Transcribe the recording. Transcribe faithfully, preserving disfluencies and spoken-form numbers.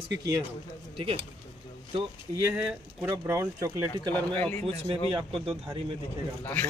इसकी किए हम, ठीक है। तो ये है पूरा ब्राउन चॉकलेटी कलर में और पूंछ में भी आपको दो धारी में दिखेगा।